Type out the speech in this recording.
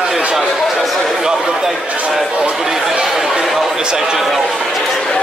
Cheers, guys. You have a good day or a good evening and a safe journey home.